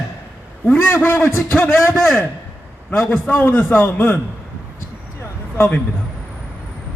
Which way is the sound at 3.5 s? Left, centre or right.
Centre.